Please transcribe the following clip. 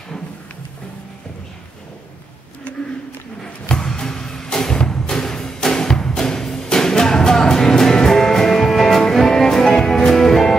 (no speech)